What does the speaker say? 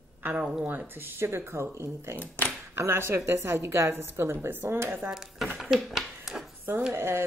I don't want to sugarcoat anything. I'm not sure if that's how you guys is feeling, but soon as